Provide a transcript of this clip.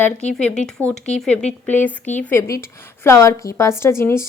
কি, favourite food কি, favourite place কি, ফেভারিট ফ্লাওয়ার কি, পাঁচটা জিনিস।